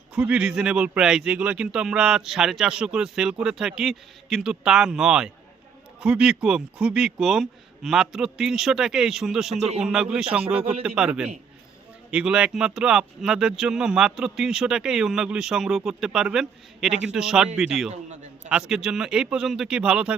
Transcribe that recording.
খুবই reasonable price. এগুলো কিন্তু আমরা 450 করে সেল করে থাকি, কিন্তু তা নয়, খুবই কম, খুবই কম, মাত্র 300 টাকা এই সুন্দর সুন্দর ওড়নাগুলি সংগ্রহ করতে পারবেন। এগুলো একমাত্র আপনাদের জন্য মাত্র 300 টাকা এই ওড়নাগুলি সংগ্রহ করতে পারবেন। এটা কিন্তু শর্ট ভিডিও। আজকের জন্য এই পর্যন্ত। কি ভালো থাকুন।